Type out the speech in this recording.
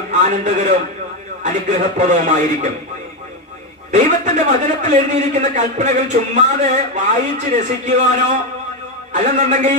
ആനന്ദകരവും അനുഗ്രഹപ്രദവുമായിരിക്കും. ദൈവത്തിന്റെ വചനത്തിൽ എഴുതിയിരിക്കുന്ന കൽപ്പനകൾ ചുമ്മാതെ വായിച്ച് രസിക്കുവാനോ അല്ലെന്നുണ്ടെങ്കിൽ.